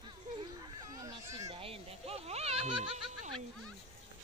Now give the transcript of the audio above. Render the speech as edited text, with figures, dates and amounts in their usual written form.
Masih ndae.